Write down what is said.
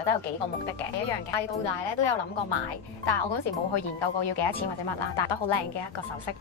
都有幾個目的嘅，一樣嘅。細到大咧都有諗過買，但係我嗰時冇去研究過要幾多錢或者乜啦，但係都好靚嘅一個首飾。